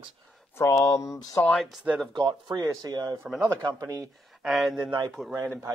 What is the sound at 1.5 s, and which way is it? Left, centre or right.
Speech, centre.